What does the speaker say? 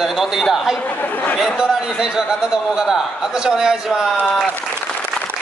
乗ってきた。はい。ベントラーニ選手が勝ったと思う方、拍手お願いします。